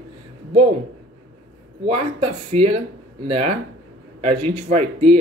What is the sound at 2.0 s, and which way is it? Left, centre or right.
Speech, right.